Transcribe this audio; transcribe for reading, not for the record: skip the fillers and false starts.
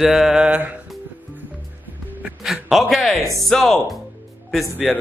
Okay, so this is the end.